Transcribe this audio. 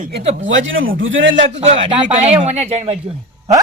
એ તો ભુવાજીનું મોઢું જોઈને જ લાગતું હતું વાઢીની કલમ. પાયે મને જઈને વળગ્યો.